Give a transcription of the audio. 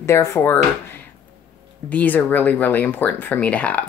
Therefore, these are really, really important for me to have.